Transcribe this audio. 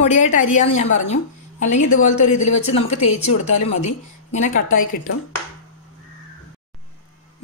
പൊടിയായിട്ട് അരിയാന്ന് ഞാൻ പറഞ്ഞു. അല്ലെങ്കിൽ ഇതുപോലത്തെ ഒരു ഇതിൽ വെച്ച് നമുക്ക് തേച്ച് കൊടുത്താലും മതി, ഇങ്ങനെ കട്ടായി കിട്ടും.